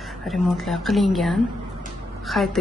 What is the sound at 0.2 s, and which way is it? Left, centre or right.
A woman's voice, centre.